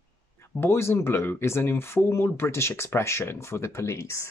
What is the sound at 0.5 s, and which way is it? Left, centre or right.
Speech, left.